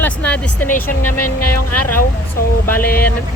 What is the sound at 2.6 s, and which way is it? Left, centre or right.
Speech, centre.